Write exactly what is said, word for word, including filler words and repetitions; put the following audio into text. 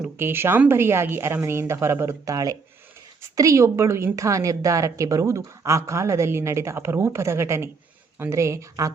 ಕೇಶಾಂಬರಿಯಾಗಿ ಅರಮನೆಯಿಂದ ಹೊರಬರುತ್ತಾಳೆ. ಸ್ತ್ರೀಯೊಬ್ಬಳು ಇಂಥ ನಿರ್ಧಾರಕ್ಕೆ ಬರುವುದು ಆ ಕಾಲದಲ್ಲಿ ನಡೆದ ಅಪರೂಪದ ಘಟನೆ. ಅಂದರೆ ಆ.